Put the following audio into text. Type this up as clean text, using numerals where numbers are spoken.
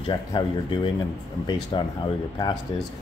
Project how you're doing and based on how your past is.